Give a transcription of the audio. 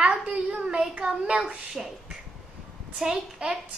How do you make a milkshake? Take it.